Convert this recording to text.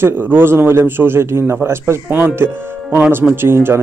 چھِ روزَن وٲلۍ اَمہِ سوسایٹی ہِنٛدۍ نفر، اَسہِ پَزِ پانہٕ تہِ پانَس منٛز چینج اَنٕنۍ۔